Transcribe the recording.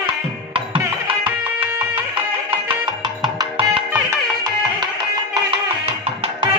(no speech)